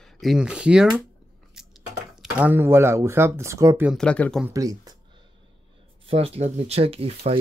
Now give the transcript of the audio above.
In here, and voila, we have the Scorpion Tracker complete. First, let me check if I